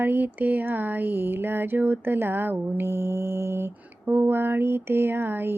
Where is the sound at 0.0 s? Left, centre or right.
Right.